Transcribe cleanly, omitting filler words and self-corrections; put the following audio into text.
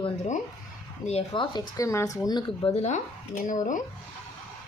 வந்துடும். இந்த f of x square minus ஒன்றுக்கு பதிலாக என்ன வரும்?